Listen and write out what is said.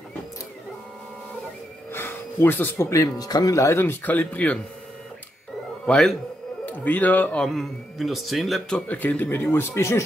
Wo ist das Problem? Ich kann ihn leider nicht kalibrieren, weil weder am Windows 10 Laptop erkennt er mir die USB-Schnittstelle.